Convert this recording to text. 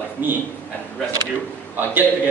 Like me and the rest of you get together.